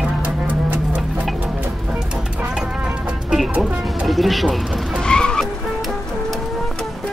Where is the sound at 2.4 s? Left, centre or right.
Centre.